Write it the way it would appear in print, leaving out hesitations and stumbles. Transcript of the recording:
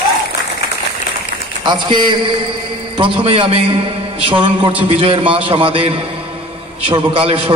আজকে প্রথমেই আমি স্মরণ করছি বিজয়ের মাস, আমাদের সর্বকালের।